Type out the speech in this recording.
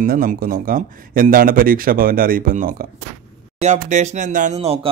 നമുക്ക് നോക്കാം. എന്താണ് പരീക്ഷാ ഭവന്റെ അറിയിപ്പെന്ന് നോക്കാം. ഈ അപ്ഡേഷൻ എന്താണെന്ന് നോക്കാം.